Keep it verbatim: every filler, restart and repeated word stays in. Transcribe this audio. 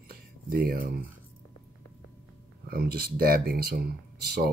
The um, I'm just dabbing some salt.